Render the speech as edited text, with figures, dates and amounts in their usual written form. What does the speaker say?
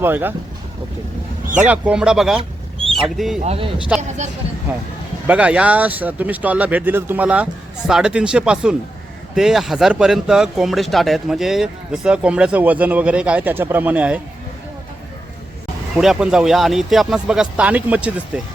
भाव आहे का? ओके. बघा कोंबडा बघा अगदी. हां, बघा या तुम्ही स्टॉलला भेट दिली तर तुम्हाला 350पासून ते 1000पर्यंत कोंबडे स्टार्ट आहेत. म्हणजे जसं कोंबड्याचं वजन वगैरे काय त्याच्याप्रमाणे आहे. पुढे आपण जाऊया आणि इथे आपणास बघा स्थानिक मच्छी दिसते.